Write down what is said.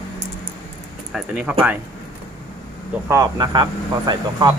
ใส่ตัวนี้เข้าไป ตัวครอบนะครับ พอใส่ตัวครอบ